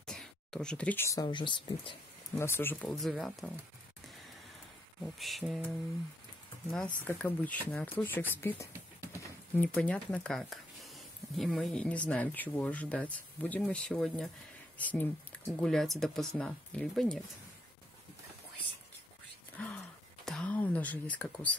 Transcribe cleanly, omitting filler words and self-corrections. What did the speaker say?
Тоже 3 часа уже спит. У нас уже 8:30. В общем, у нас, как обычно, Артурчик спит непонятно как. И мы не знаем, чего ожидать. Будем мы сегодня с ним гулять допоздна, либо нет. Да, у нас же есть кокосы.